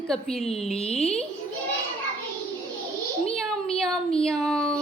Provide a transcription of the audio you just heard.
పిల్లి మియా మియా మియా.